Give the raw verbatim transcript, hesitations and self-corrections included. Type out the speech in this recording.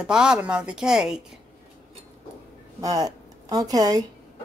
The bottom of the cake. But, okay.